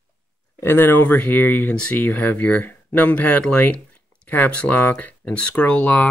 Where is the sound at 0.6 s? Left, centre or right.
Left.